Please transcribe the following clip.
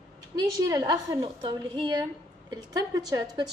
نيجي للآخر نقطة واللي هي ال temperature at which.